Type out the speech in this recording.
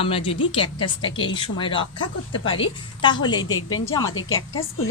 আমরা যদি ক্যাকটাসটাকে এই সময় রক্ষা করতে পারি, তাহলেই দেখবেন যে আমাদের ক্যাকটাসগুলো।